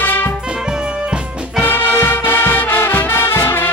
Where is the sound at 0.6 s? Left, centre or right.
Centre.